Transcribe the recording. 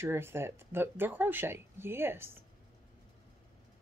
Sure if that, the crochet, yes.